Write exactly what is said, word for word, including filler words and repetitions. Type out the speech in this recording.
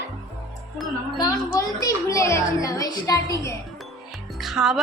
তখন বলতেই ভুলে গেছিলাম স্টার্টিং এ। খাবার।